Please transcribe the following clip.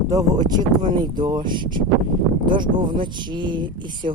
Довгоочікуваний дощ. Дощ був вночі і сьогодні.